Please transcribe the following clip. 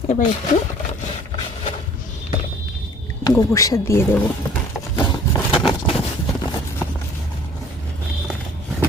এবার একটু গোবর সার দিয়ে দেবো।